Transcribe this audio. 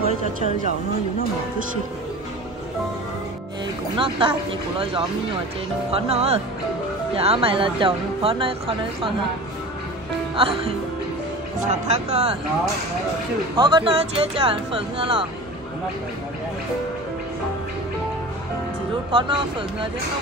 Cho chơi rõ nó dùng nó mỏ cái gì cũng nó ta chỉ của nó rõ mình nhỏ trên nó khó nó giờ mày là chồng nó khó nói khó nói khó nó à sao thắc coi khó có nói chia chả phở ngưa lò chỉ lúc khó nó phở ngưa thế.